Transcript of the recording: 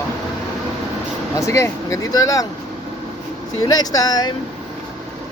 O sige, hanggang dito na lang. See you next time!